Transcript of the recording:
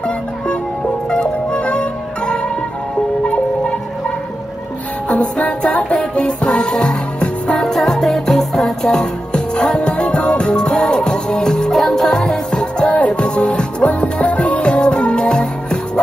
I'm a smarter baby, smarter, smarter baby, smarter. 하늘 보는 별까지 양발에 쑥 돌보지. Wanna be a winner.